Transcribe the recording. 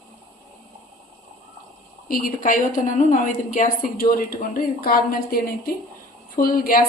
ಈಗ ಇದು ಕಾಯೋತನೂ ನಾವು ಇದನ್ನ ಗ್ಯಾಸಿಗೆ ಜೋರು ಇಟ್ಕೊಂಡ್ರೆ ಇದು ಕಾದ್ಮೇಲೆ ಏನೈತಿ, ಫುಲ್ ಗ್ಯಾಸ್.